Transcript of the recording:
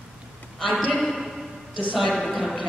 I didn't decide to become